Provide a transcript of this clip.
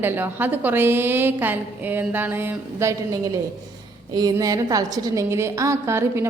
ഉണ്ടല്ലോ, അത് കുറേ എന്താണ് ഇതായിട്ടുണ്ടെങ്കിലേ, ഈ നേരം തളിച്ചിട്ടുണ്ടെങ്കിൽ ആ കറി പിന്നെ.